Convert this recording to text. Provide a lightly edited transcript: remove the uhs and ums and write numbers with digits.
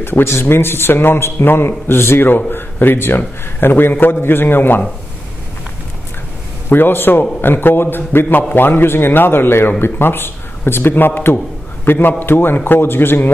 Which means it's a non-zero region, and we encode it using a 1. We also encode bitmap 1 using another layer of bitmaps, which is bitmap 2. Bitmap 2 encodes using